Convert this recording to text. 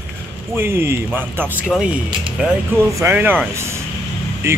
Wih, mantap sekali. Very cool, very nice.